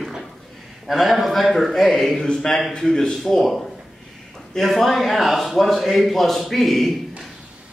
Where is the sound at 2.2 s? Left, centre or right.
Centre.